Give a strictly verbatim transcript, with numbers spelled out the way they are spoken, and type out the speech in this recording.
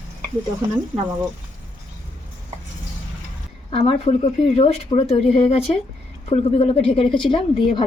দিয়ে তখন আমি নামাবো। আমার ফুলকপির রোস্ট পুরো তৈরি হয়ে গেছে। ফুলকপিগুলোকে ঢেকে রেখেছিলাম, দিয়ে ভালো।